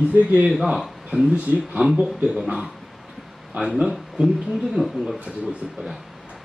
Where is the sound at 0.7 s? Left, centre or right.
Centre.